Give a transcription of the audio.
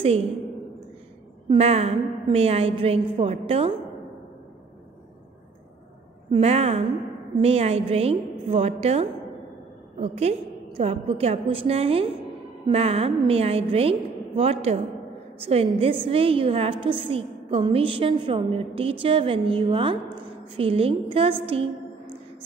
Say, "Ma'am, may I drink water? Ma'am, may I drink water?" Okay, तो आपको क्या पूछना है? "Ma'am, may I drink water?" So in this way you have to seek permission from your teacher when you are feeling thirsty.